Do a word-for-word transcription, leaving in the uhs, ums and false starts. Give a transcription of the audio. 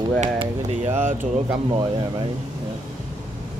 嘅，佢哋而家做咗咁耐係咪？